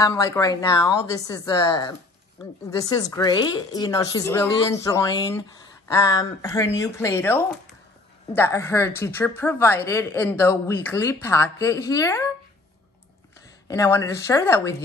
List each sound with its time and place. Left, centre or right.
0.0 s a woman's voice: centre
13.7 s a woman's voice: centre